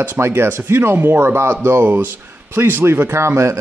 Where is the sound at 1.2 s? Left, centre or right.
Right.